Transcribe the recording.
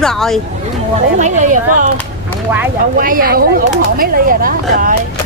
Rồi. Uống mấy ly rồi phải không? Hôm qua giờ uống ủng hộ mấy ly rồi đó. Trời.